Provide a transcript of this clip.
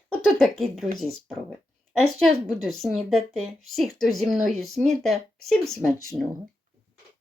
Ото такі, друзі, справи. А зараз буду снідати. Всі, хто зі мною снідає, всім смачного.